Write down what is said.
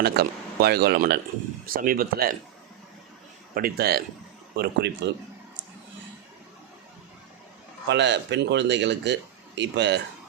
வணக்கம், வாழ்க வளமுடன். சமீபத்தில் படித்த ஒரு குறிப்பு. பல பெண் குழந்தைகளுக்கு இப்போ